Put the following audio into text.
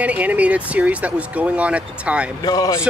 Animated series that was going on at the time. Nice.